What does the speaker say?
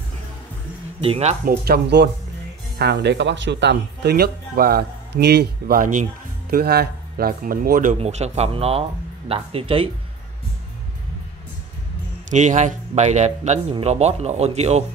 Điện áp 100V, hàng để các bác sưu tầm. Thứ nhất và nghi và nhìn. Thứ hai là mình mua được một sản phẩm nó đạt tiêu chí. Nghi hay, bày đẹp, đánh dùng robot là Onkyo.